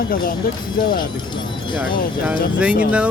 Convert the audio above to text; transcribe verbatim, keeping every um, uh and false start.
Kazandık, size verdik yani. Yani, Ne olacak? Yani Canınız sağ zenginden.